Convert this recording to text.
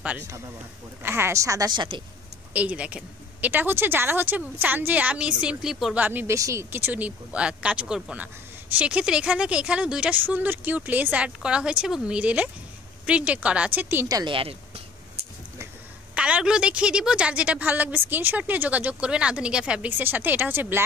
পারেন। হ্যাঁ, সাদার সাথে। এই যে দেখেন, এটা হচ্ছে যারা হচ্ছে চান যে আমি সিম্পলি পরবো, আমি বেশি কিছু কাজ করব না, সেক্ষেত্রে এখান থেকে এখানেও দুইটা সুন্দর cute less add করা হয়েছে এবং মিডলে প্রিন্টেড করা আছে তিনটা লেয়ারের। কালারগুলো দেখিয়ে দিব, যার যেটা ভালো লাগবে স্ক্রিনশট নিয়ে যোগাযোগ করবেন আধুনিকা ফ্যাব্রিক্সের সাথে। এটা হচ্ছে ব্ল্যাক।